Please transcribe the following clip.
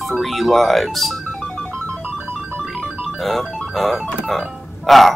3 lives. 3.